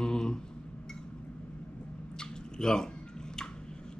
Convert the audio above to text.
Yeah.